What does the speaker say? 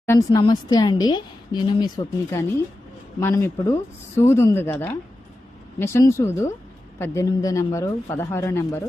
Friends నమస్తే అండి, నేను మీ స్వప్నికని. మనం ఇప్పుడు సూది ఉంది కదా, మిషన్ సూదు 18వ నెంబరు 16వ నెంబరు.